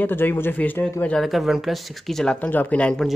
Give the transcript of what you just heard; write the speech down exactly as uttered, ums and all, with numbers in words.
है, तो जब मुझे फेस नहीं, क्योंकि मैं ज़्यादातर one plus six की चलाता हूँ जो आपकी नाइन पॉइंट।